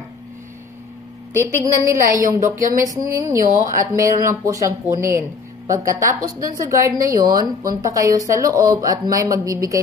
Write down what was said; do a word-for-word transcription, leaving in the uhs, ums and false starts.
Titignan nila yung documents ninyo at meron lang po siyang kunin. Pagkatapos dun sa guard na yon, punta kayo sa loob at may magbibigay.